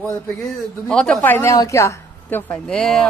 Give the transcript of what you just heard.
Eu peguei domingo Ó o teu painel aqui, ó. Teu painel.